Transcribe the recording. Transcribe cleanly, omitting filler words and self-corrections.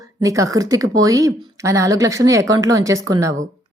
నీ కకృతికి పోయి ఆ 4 లక్షలు నీ అకౌంట్లో ఉంచేసుకున్నావు.